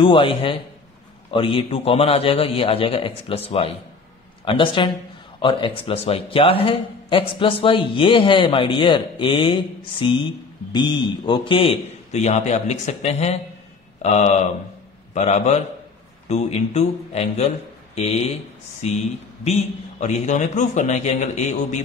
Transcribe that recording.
2y है और ये 2 कॉमन आ जाएगा, ये आ जाएगा x plus Y, understand. और x plus Y क्या है? X plus Y ये है my dear ACB, okay. तो यहां पे आप लिख सकते हैं बराबर 2 into angle ACB, और यही तो हमें प्रूव करना है कि एंगल AOB।